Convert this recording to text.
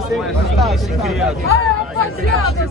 É assim que se cria. Aí, rapaziada.